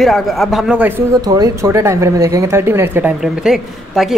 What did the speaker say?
फिर अब हम लोग इसी को थोड़े छोटे टाइम फ्रेम में देखेंगे, 30 मिनट्स के टाइम फ्रेम में, ठीक, ताकि।